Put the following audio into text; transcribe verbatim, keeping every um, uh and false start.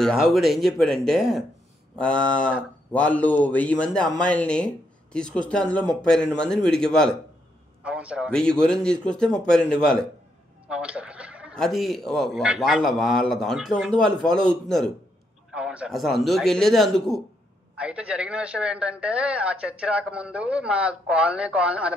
యాహు కూడా ఏం చెప్పాడంటే, ఆ, వాళ్ళు వెయ్యి మంది అమ్మాయిల్ని తీసుకొస్తే అందులో ముప్పై రెండు మందిని వీడికి ఇవ్వాలి. అవును సార్. అవును. వెయ్యి గొర్రెలు తీసుకొస్తే ముప్పై రెండు ఇవ్వాలి. అవును సార్. అది వా- వా- వాళ్ళ వాళ్ళ దాంట్లో ఉంది, వాళ్ళు ఫాలో అవుతున్నారు. అవును సార్. అసలు అందులోకి వెళ్ళేదే అందుకు. అయితే జరిగిన విషయం ఏంటంటే, ఆ చర్చి రాకముందు మా కాలనీ కాలనీ.